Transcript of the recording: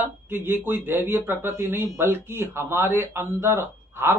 कि ये कोई दैवीय प्रकृति नहीं, बल्कि हमारे अंदर।